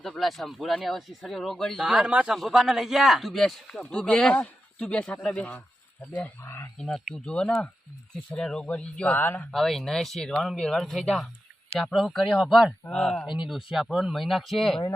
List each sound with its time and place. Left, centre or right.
0.0 s speech: centre
1.9 s speech: centre
6.4 s speech: left
6.7 s speech: centre; by 9.5 s left
9.5 s speech: centre
13.2 s speech: left
13.5 s speech: centre